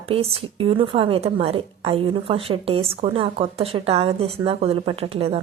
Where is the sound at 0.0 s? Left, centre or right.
Right.